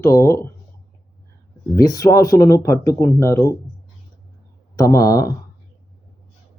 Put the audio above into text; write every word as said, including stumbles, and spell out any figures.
తో విశ్వాసులను పట్టుకుంటున్నారు. తమ.